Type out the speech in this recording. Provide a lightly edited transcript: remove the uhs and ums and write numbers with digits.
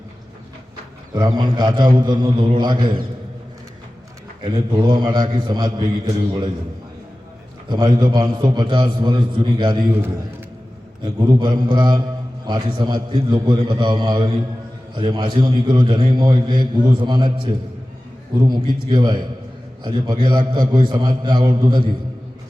બ્રાહ્મણ કાચા ઉતરનો દોરો લાગે એને તોડવા માટે આખી સમાજ ભેગી કરવી પડે છે. તમારી તો 550 વર્ષ જૂની ગાદીઓ છે અને ગુરુ પરંપરા માછી સમાજથી જ લોકોને બતાવવામાં આવેલી. આજે માછીનો દીકરો જનઈમો એટલે ગુરુ સમાન જ છે, ગુરુ મુખી જ કહેવાય. આજે પગે લાગતા કોઈ સમાજને આવડતું નથી.